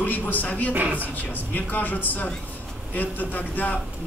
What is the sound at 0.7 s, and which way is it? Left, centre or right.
Speech, right.